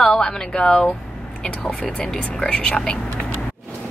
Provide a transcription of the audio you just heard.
I'm gonna go into Whole Foods and do some grocery shopping.